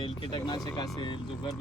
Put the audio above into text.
कीटकनाशक असेल, जो.